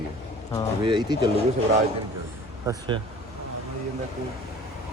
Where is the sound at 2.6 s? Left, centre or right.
Centre.